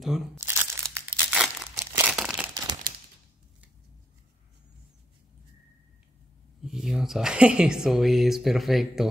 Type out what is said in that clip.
Y vamos a eso es perfecto.